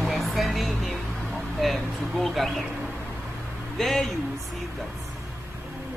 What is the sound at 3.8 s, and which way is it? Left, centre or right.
Speech, centre.